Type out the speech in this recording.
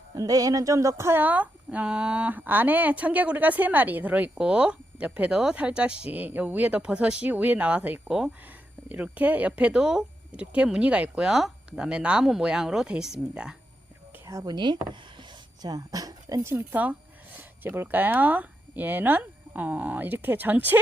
근데 얘는 좀 더 커요. 안에 청개구리가 3마리 들어있고, 옆에도 살짝씩, 요 위에도 버섯이 위에 나와서 있고, 이렇게 옆에도 이렇게 무늬가 있고요. 그 다음에 나무 모양으로 돼 있습니다. 이렇게 화분이. 자, 센티미터 재볼까요? 얘는 이렇게 전체.